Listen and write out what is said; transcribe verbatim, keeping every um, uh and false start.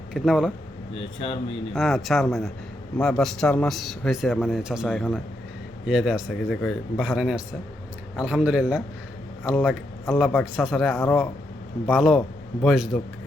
কিতনা বলো? चार महीने। হ্যাঁ, চার মহিনা, বাস চার মাস হয়েছে। মানে চাচা এখানে ইয়েতে আসছে, কি যে কই, বাহারাইনে আসছে। আলহামদুলিল্লাহ, আল্লাহ আল্লাহ পাক চাচারে আরও ভালো বয়স দুক।